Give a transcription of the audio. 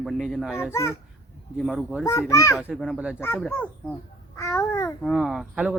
બંને જણા આવ્યા છે. જે મારું ઘર છે તેની પાસે ઘણા બધા જાશે બેટા. હા હા, હાલો.